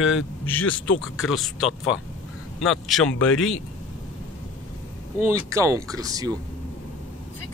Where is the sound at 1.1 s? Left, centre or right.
Centre.